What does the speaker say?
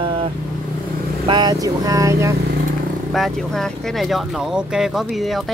3,2 triệu nha. 3,2 triệu. Cái này dọn nổ ok, có video test.